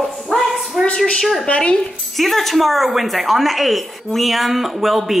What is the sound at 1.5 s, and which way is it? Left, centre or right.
Speech, left.